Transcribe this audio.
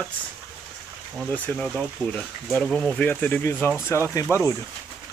Onda senoidal pura. Agora vamos ver a televisão se ela tem barulho.